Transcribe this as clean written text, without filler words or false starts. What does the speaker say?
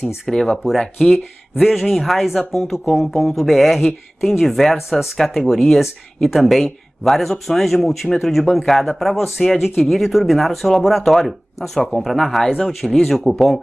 Se inscreva por aqui, veja em raiza.com.br, tem diversas categorias e também várias opções de multímetro de bancada para você adquirir e turbinar o seu laboratório. Na sua compra na Raiza, utilize o cupom